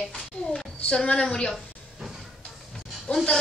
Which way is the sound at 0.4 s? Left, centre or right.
Left.